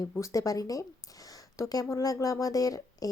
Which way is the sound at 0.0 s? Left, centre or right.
Left.